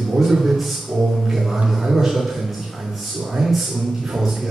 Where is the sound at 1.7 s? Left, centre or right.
Centre.